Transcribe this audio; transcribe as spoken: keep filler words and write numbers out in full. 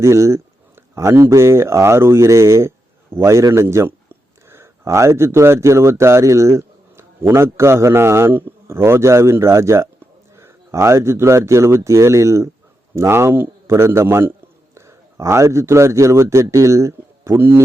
இதில் அன்பே ஆருயிரே வைர நெஞ்சம். ஆயிரத்தி தொள்ளாயிரத்தி எழுபத்தாறில் உனக்காக நான் ரோஜாவின் ராஜா. ஆயிரத்தி தொள்ளாயிரத்தி எழுபத்தி ஏழில் நாம் பிறந்த மண். ஆயிரத்தி தொள்ளாயிரத்தி எழுபத்தி எட்டில் புண்ணிய.